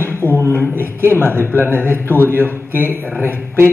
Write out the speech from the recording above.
Un esquema de planes de estudios que respeten.